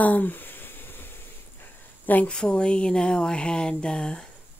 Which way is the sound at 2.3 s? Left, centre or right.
Left.